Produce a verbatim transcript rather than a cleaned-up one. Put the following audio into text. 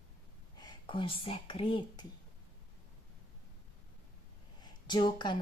con secreti. Giocano.